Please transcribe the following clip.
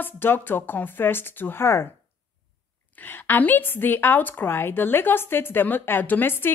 Doctor confessed to her. Amidst the outcry, the Lagos State Domestic